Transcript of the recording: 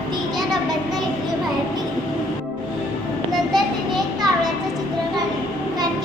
तिच्या डब्यातनं इडली बाहेर निघाली. नंतर तिने एक कावळ्याचं चित्र काढले, कारण की.